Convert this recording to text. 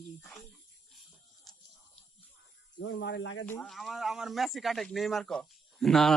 আমার মেসি কাটে নেইমার ক। না।